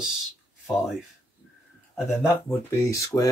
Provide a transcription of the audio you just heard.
5. And then that would be square.